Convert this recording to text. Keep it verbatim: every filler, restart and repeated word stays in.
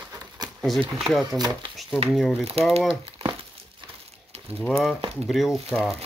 Запечатано, чтобы не улетало. Два брелка.